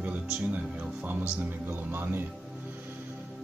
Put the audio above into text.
Veličine, jel, famozne megalomanije.